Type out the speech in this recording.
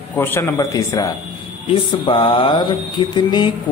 question number तीसरा, इस बार कितनी